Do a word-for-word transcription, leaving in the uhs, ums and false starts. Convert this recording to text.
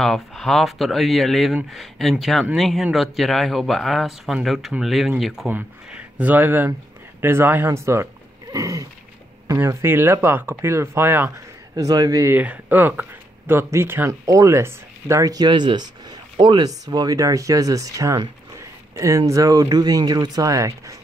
Haft dat eeuwige Leven en komt niet in dat gerecht, aber is van dood zum Leven gekommen. Zijn we, de zei ons dort. In Philippa Kapitel vier zijn we ook dat we kan alles durch Jesus, alles wat we durch Jesus kan. En zo doen we groot zeg.